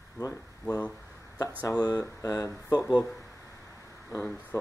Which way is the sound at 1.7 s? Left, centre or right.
Left.